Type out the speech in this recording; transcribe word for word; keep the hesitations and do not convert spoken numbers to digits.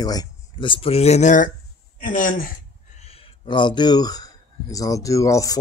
Anyway, let's put it in there, and then what I'll do is I'll do all four.